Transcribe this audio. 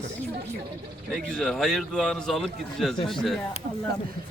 Ne güzel. Hayır duanızı alıp gideceğiz işte.